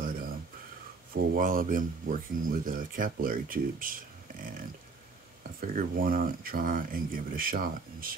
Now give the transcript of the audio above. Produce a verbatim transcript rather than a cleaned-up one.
But um, for a while I've been working with uh, capillary tubes, and I figured why not try and give it a shot and see.